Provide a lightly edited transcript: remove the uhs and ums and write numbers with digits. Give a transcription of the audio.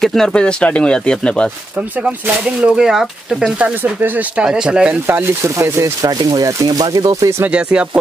कितने रुपए से स्टार्टिंग हो जाती है अपने पास? कम से कम स्लाइडिंग लोगे आप तो 45 रुपए से स्टार्ट है। अच्छा, 45 रुपए से स्टार्टिंग हो जाती है। बाकी दोस्तों इसमें जैसे आप